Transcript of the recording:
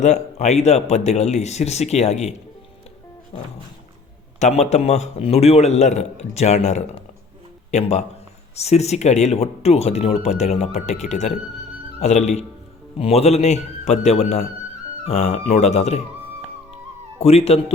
ಆಯ್ದ ಪದ್ಯಗಳಲ್ಲಿ ಶೀರ್ಷಿಕೆಯಾಗಿ ತಮ್ಮ ತಮ್ಮ ನುಡಿಯೋಳೆಲ್ಲರ ಜಾಣರ್ ಎಂಬ ಶೀರ್ಷಿಕೆ ಅಡಿಯಲ್ಲಿ ಒಟ್ಟು 17 ಪದ್ಯಗಳನ್ನು ಪಠ್ಯಕ್ಕಿಟ್ಟಿದ್ದಾರೆ. ಅದರಲ್ಲಿ ಮೊದಲನೇ ಪದ್ಯವನ್ನು ನೋಡೋದಾದರೆ, ಕುರಿತಂತು.